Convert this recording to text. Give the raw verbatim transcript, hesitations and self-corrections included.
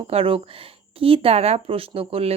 কারক কি দ্বারা প্রশ্ন করলে।